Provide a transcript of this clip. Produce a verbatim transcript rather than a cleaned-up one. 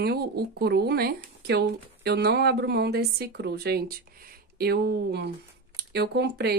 O, o cru, né? Que eu, eu não abro mão desse cru, gente. Eu, eu comprei.